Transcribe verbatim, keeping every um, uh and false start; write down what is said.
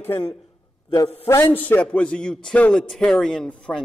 Can, their friendship was a utilitarian friendship.